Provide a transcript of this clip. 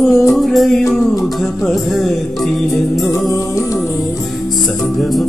ഘോരയൂഥപഥത്തിലെന്നോ സംഗമം.